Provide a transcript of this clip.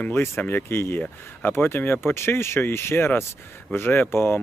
Листям, які є. А потім я почищу і ще раз вже по.